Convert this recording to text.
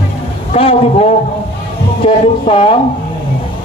96 72.